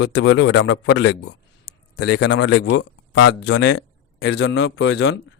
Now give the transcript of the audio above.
করতে বলে ওটা আমরা পরে লিখব। তাহলে এখানে আমরা লিখব 5 জনে এর জন্য প্রয়োজন।